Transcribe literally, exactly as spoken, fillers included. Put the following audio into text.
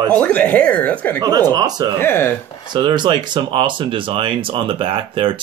Oh, look at the hair. That's kind of cool. Oh, that's awesome. Yeah. So there's like some awesome designs on the back there.